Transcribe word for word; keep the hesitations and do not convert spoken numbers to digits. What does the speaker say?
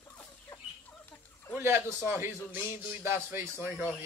Mulher do sorriso lindo e das feições joviais.